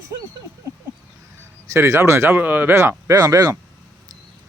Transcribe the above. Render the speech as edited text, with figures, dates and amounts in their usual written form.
சரி, சாப்பிடுங்க, வேகம் வேகம் வேகம்.